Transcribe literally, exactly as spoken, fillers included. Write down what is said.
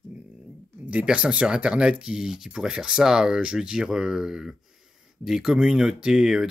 des personnes sur Internet qui, qui pourraient faire ça, euh, je veux dire, euh, des communautés.